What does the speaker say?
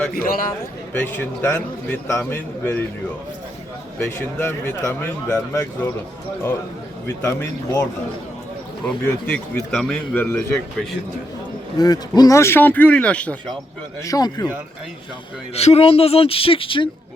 Peşinden vitamin veriliyor. Peşinden vitamin vermek zorunda. O vitamin borda. Probiyotik vitamin verilecek peşinden. Evet. Bunlar şampiyon ilaçlar. Şampiyon, en Şampiyon. Dünyanın en şampiyon ilacı. Şu rondozon çiçek için.